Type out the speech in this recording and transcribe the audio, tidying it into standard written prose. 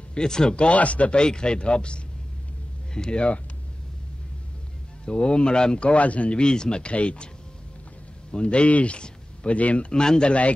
Wie ihr noch Gas dabei gehabt habt. Ja. Da haben wir am Gas und Wiesmer gehabt. Und die ist bei den Manderley.